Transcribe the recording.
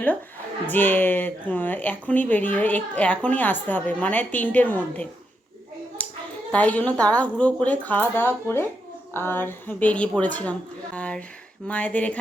যে এখনই বেরিয়ে এখনই আসতে হবে, মানে 3টের মধ্যে। তাই জন্য তাড়াহুড়ো করে খাওয়া দাওয়া করে আর বেরিয়ে পড়েছিলাম। আর মায়েদের এখানে।